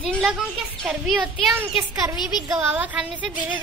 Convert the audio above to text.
जिन लोगों के स्कर्वी होती है उनके स्कर्वी भी गवावा खाने से धीरे।